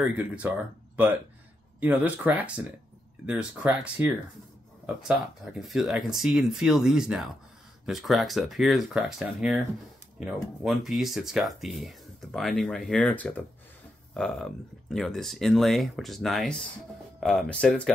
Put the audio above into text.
Very good guitar, but you know, there's cracks in it. There's cracks here up top. I can see and feel these now. There's cracks up here, there's cracks down here. You know, one piece, it's got the binding right here. It's got the you know, this inlay, which is nice. It said it's got